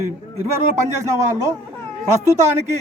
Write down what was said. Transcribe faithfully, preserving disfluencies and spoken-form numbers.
ఇరవై రోజులు పనిచేసిన వాళ్ళు ప్రస్తుతానికి.